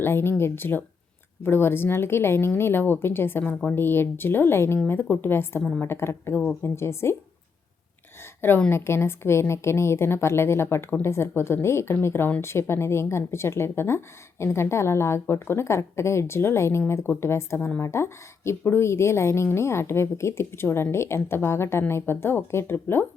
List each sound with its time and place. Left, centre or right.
0.0 s a woman's voice: left
8.2 s a sound: left
8.7 s a woman's voice: left